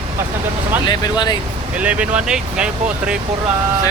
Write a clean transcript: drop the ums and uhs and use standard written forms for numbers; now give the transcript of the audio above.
Pas na gano'n sa man? 1118. 1118. Ngayon po, 34.